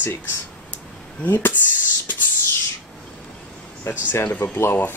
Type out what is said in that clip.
6. That's the sound of a blow off.